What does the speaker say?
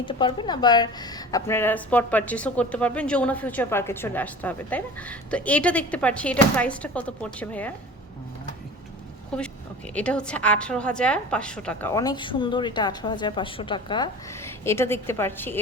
নিতে পারবেন, আবার আপনারা স্পট পারচেসও করতে পারবেন। যমুনা ফিউচার পার্কে চলে আসতে হবে, তাই না? তো এটা দেখতে পাচ্ছি, এটা প্রাইসটা কত পড়ছে ভাইয়া? একটু। খুবই ওকে। এটা হচ্ছে 18,500 টাকা। অনেক সুন্দর এটা, 18,500 টাকা। এটা দেখতে পাচ্ছি।